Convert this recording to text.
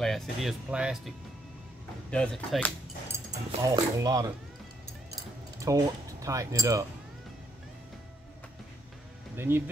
It is plastic. It doesn't take an awful lot of torque to tighten it up. Then you